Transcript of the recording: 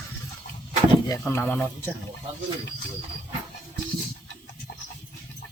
এই যে এখন নামানো হচ্ছে।